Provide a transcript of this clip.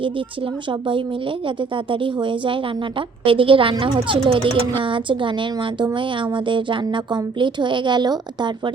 দিচ্ছিলাম সবাই মিলে, যাতে তাড়াতাড়ি হয়ে যায় রান্নাটা। এদিকে রান্না হচ্ছিল, এদিকে নাচ গানের মাধ্যমে আমাদের রান্না কমপ্লিট হয়ে গেল। তারপরে।